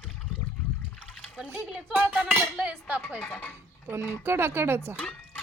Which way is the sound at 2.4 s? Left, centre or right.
Right.